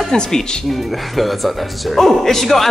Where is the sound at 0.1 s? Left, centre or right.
Centre.